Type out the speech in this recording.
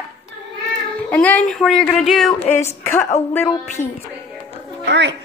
And then what you're gonna do is cut a little piece. All right.